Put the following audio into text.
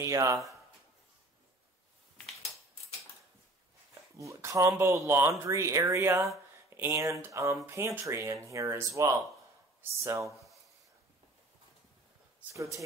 A combo laundry area and pantry in here as well. So let's go take